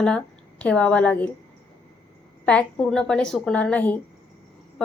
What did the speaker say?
ठेवावा लागेल. पॅक पूर्णपणे सुकणार नाही.